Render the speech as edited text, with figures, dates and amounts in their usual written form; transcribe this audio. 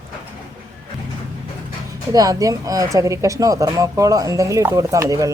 ഇത് ആദ്യം ചകിരി കഷ്ണമോ തെർമോക്കോളോ എന്തെങ്കിലും ഇട്ട് കൊടുത്താൽ മതി. വെള്ളം.